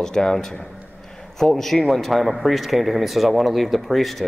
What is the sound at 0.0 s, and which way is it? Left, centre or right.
A man's voice, centre.